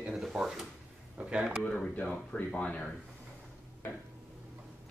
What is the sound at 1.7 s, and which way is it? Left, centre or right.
Speech, left.